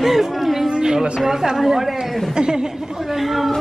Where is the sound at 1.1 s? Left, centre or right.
Centre.